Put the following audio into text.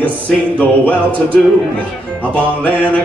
You seen the well-to-do up on Lennox.